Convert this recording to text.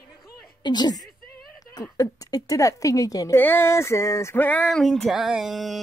It did that thing again. This is where we die.